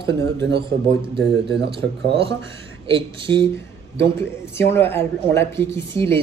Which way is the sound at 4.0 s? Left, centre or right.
Centre.